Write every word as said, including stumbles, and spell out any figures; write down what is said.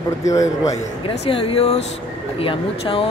Deportiva del Guayas. Gracias a Dios y a mucha